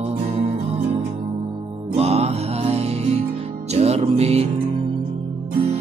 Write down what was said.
Wahai cermin.